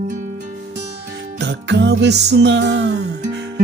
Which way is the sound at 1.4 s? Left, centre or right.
Right.